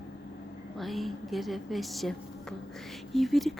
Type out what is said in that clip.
ഭയങ്കര വിശപ്പ്. ഇവർ.